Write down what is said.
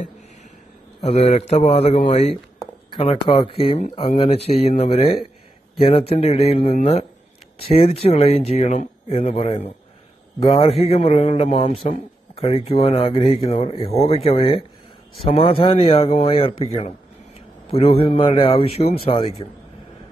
അത് രക്തപാതകമായി കണക്കാക്കുകയും അങ്ങനെ ചെയ്യുന്നവരെ ജനത്തിന്റെ ഇടയിൽ നിന്ന് ഛേദിച്ചു കളയുകയും ചെയ്യണം എന്ന് പറയുന്നു. ഗാർഹിക മൃഗങ്ങളുടെ മാംസം കഴിക്കുവാൻ ആഗ്രഹിക്കുന്നവർ യഹോവയ്ക്കവയെ സമാധാനയാഗമായി അർപ്പിക്കണം. പുരോഹിതന്മാരുടെ ആവശ്യവും സാധിക്കും.